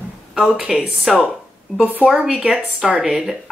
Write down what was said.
Okay, so before we get started,